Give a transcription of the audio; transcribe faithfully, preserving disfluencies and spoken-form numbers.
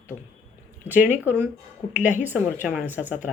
जेणेकरून कुठल्याही समोरच्या माणसाचा त्रास.